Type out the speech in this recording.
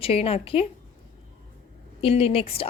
Chain ಹಾಕಿ ಇಲ್ಲಿ next.